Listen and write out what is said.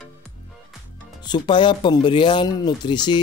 Supaya pemberian nutrisi